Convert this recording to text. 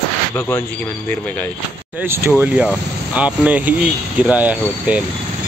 भगवान जी के मंदिर में गए। ढोलिया आपने ही गिराया है वो तेल।